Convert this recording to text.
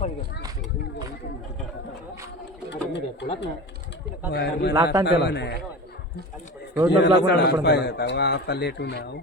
लागता त्याला. रोज लागून आणलं पण. आता लेटून.